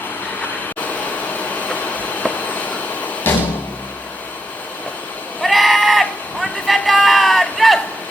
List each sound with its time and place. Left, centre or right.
0.9 s train: left
3.3 s music: left
5.4 s sheep: centre
6.7 s music: centre